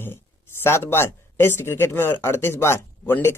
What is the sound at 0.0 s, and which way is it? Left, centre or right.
A man's voice, left.